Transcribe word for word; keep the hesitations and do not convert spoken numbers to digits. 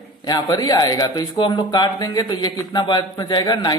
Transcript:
यहाँ पर ही आएगा। तो इसको हम लोग काट देंगे तो ये कितना बाद में जाएगा, नाइन।